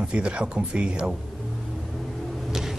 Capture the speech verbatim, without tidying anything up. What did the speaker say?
تنفيذ الحكم فيه أو؟